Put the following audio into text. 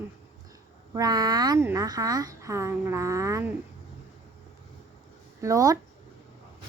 ร้านนะคะ ทางร้าน รถ